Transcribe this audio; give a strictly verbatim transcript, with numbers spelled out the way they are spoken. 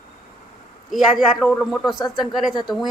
એ આજે આટલો એટલો મોટો સત્સંગ કરે છે તો હું.